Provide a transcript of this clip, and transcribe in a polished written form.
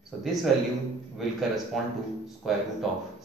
So this value will correspond to square root of